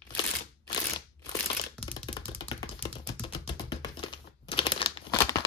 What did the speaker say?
(no speech)